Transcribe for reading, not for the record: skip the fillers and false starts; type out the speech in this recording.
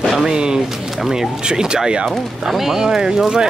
I mean, if you treat, I don't mind. You know what I'm saying?